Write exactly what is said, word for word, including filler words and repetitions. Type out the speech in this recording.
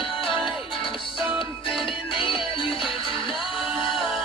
Something in the air you can't deny.